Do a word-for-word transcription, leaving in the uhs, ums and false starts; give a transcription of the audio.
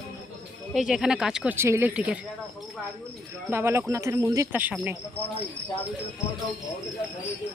এই যে এখানে কাজ করছে ইলেকট্রিকের, বাবা লোকনাথের মন্দির তার সামনে।